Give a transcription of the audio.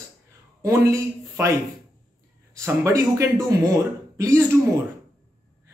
Only 5. Somebody who can do more, please do more.